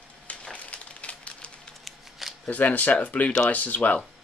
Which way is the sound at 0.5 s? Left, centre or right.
Left.